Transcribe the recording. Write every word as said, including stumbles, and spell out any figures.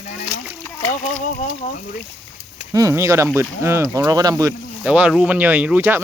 ขอขอขอขอขอ อืมนี่ก็ดำบึดเออของเราก็ดำบึด แต่ว่ารูมันใหญ่รูชะ